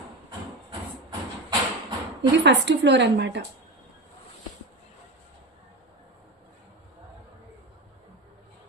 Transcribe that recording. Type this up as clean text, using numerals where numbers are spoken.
ఇది first floor అన్నమాట.